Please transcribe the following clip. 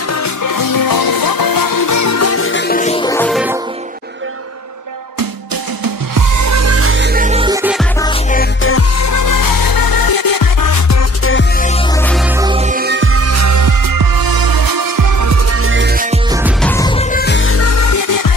We rise up from the dust and